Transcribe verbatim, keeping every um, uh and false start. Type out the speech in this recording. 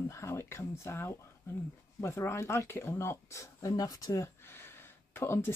How it comes out and whether I like it or not enough to put on display.